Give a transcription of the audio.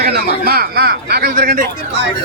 మా తిరగండి.